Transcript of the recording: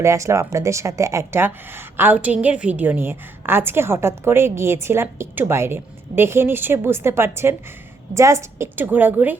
আসলাম আপনাদের সাথে একটা আউটিংয়ের ভিডিও নিয়ে। আজকে হঠাৎ করে গিয়েছিলাম একটু বাইরে, দেখে নিশ্চয়ই বুঝতে পারছেন, জাস্ট একটু ঘোরাঘুরি।